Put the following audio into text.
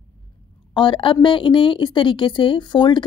और अब मैं इन्हें इस तरीके से फोल्ड।